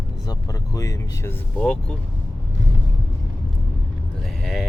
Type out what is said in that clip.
Запаркуємося збоку.